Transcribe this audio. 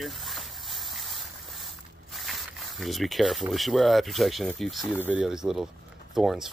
Just be careful. You should wear eye protection if you see the video, these little thorns.